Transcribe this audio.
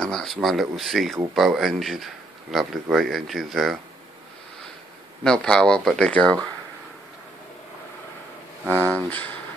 And that's my little Seagull boat engine. Lovely great engines there. No power, but they go. And